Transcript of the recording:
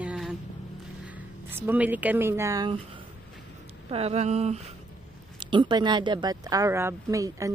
Yan. Tapos bumili kami ng parang empanada but Arab. May ano.